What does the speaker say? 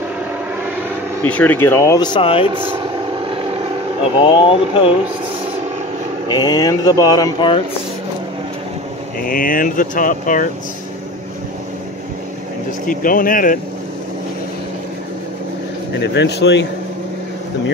Be sure to get all the sides of all the posts and the bottom parts and the top parts, and just keep going at it. And eventually the